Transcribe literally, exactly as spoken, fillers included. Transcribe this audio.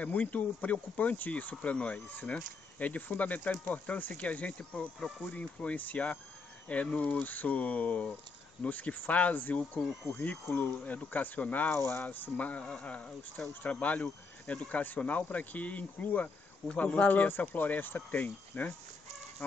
É muito preocupante isso para nós, né? É de fundamental importância que a gente procure influenciar é, nos, nos que fazem o currículo educacional, as, a, os, os trabalho educacional, para que inclua o valor, o valor que essa floresta tem, né?